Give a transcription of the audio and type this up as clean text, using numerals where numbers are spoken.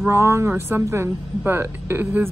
Wrong or something, but his